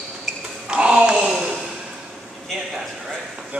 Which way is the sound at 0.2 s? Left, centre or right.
Centre.